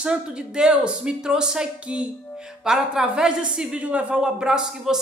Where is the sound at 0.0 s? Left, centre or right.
Centre.